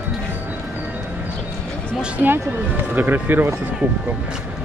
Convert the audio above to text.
Можешь снять его? Фотографироваться с кубком.